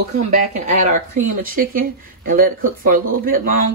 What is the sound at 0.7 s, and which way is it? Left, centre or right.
Speech, right.